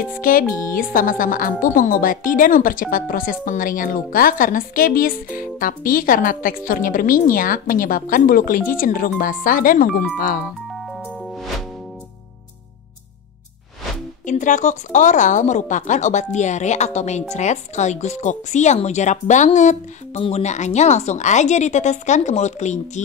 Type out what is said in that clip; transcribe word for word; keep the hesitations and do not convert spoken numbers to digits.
Scabies sama-sama ampuh mengobati dan mempercepat proses pengeringan luka karena scabies. Tapi karena teksturnya berminyak, menyebabkan bulu kelinci cenderung basah dan menggumpal. Intracox Oral merupakan obat diare atau mencret sekaligus koksi yang mujarab banget. Penggunaannya langsung aja diteteskan ke mulut kelinci.